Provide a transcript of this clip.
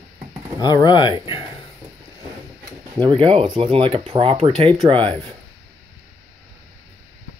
All right. There we go. It's looking like a proper tape drive.